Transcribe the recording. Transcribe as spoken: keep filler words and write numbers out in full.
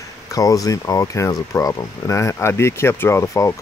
causing all kinds of problems. And I, I did capture all the fault.